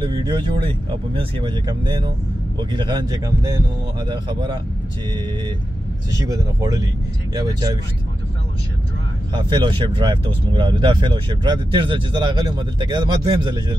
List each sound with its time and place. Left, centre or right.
0.0 s a man's voice: centre
6.1 s a man's voice: centre
9.3 s speech: centre